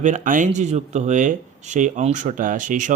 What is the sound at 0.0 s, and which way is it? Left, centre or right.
Speech, right.